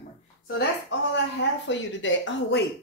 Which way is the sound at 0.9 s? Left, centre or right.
Left.